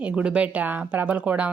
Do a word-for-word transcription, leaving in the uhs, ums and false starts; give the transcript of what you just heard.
గుడి బయట ప్రభలు కూడా.